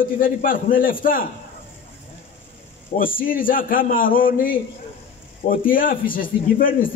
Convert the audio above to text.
Ότι δεν υπάρχουν λεφτά. Ο ΣΥΡΙΖΑ καμαρώνει ότι άφησε στην κυβέρνηση.